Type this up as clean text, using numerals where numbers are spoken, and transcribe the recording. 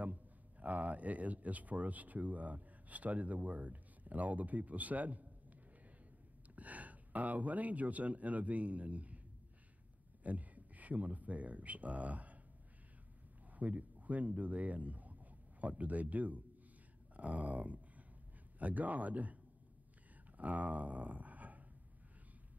Is for us to study the Word. And all the people said, when angels intervene in human affairs, when do they and what do they do? God